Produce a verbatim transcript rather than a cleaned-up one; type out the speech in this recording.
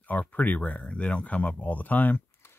are pretty rare. They don't come up all the time.